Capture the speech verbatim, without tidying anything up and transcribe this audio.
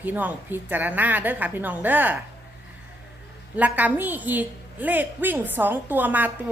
พี่น้องพิจารณาเด้อค่ะ พี่น้องเด้อ แล้วก็มีอีกเลขวิ่งสองตัวมาตัว